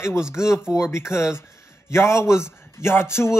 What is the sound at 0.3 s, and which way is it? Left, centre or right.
Speech, left.